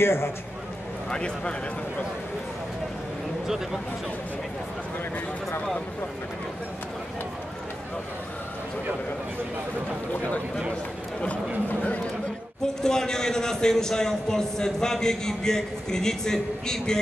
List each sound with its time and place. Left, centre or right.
0.0 s a man's voice: left
1.1 s a man's voice: centre
12.8 s a man's voice: centre